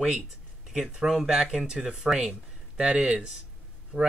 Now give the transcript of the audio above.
Wait to get thrown back into the frame. That is.